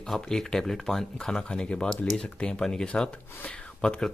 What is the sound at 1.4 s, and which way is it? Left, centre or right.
Speech, left.